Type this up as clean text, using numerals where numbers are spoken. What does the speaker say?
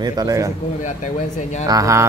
Talega. Mira, te voy a enseñar. Ajá.